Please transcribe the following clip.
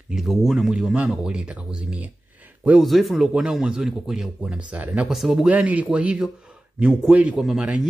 Nilivyouona mwili wa mama kwa kweli nitaka kuzimia. Kwa hiyo uzoefu niliokuwa nao mwanzoni kwa kweli haukuwa na msaada. Na kwa sababu gani ilikuwa hivyo? Ni ukweli kwamba mara